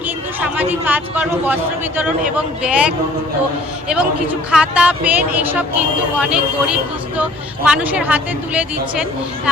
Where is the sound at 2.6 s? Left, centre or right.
Centre.